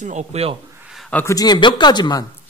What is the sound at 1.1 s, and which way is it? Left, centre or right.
Speech, left.